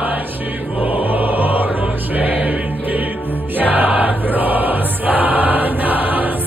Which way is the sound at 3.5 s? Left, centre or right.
Right.